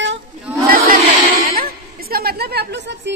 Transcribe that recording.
हो? सत्संग है ना? इसका मतलब है आप लोग सब।